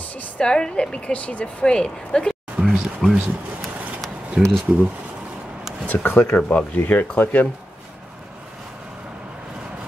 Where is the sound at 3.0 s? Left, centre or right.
Centre.